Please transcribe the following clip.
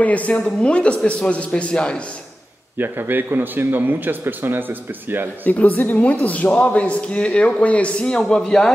Conhecendo muitas pessoas especiais. Y acabé conociendo a muchas personas especiales. Inclusive muitos jovens que eu conheci em alguma viagem.